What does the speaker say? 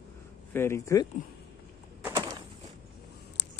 Very good.